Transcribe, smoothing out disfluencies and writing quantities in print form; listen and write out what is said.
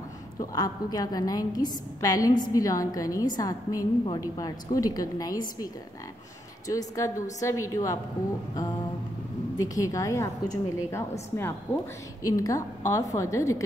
तो आपको क्या करना है, इनकी स्पेलिंग्स भी लर्न करनी है, साथ में in body parts को रिकॉग्नाइज भी करना है। जो इसका दूसरा वीडियो आपको दिखेगा या आपको जो मिलेगा उसमें आपको इनका और फर्दर।